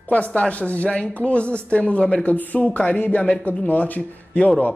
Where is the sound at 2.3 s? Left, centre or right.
Left.